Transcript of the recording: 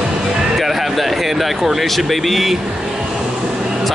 Gotta have that hand-eye coordination, baby.